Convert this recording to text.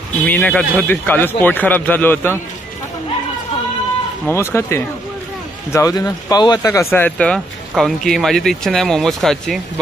मी नाही खात होते, कालच पोट खराब झालं होतं. मोमोज खाते, जाऊ दे ना, पाहू आता कसं आहे तर, काऊन की माझी तर इच्छा नाही मोमोज खायची.